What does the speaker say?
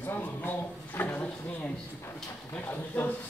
Значит, меняемся.